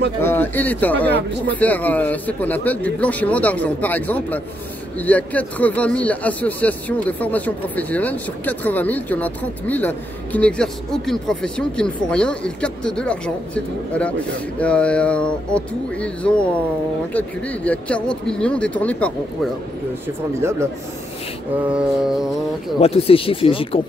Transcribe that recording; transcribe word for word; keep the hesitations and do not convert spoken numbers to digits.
Euh, et l'État euh, pour faire euh, ce qu'on appelle du blanchiment d'argent. Par exemple, il y a quatre-vingt mille associations de formation professionnelle. Sur quatre-vingt mille, il y en a trente mille qui n'exercent aucune profession, qui ne font rien, ils captent de l'argent, c'est tout. Voilà. Euh, en tout, ils ont euh, calculé, il y a quarante millions détournés par an. Voilà, c'est formidable. Euh, Moi, tous ces chiffres, j'y comprends.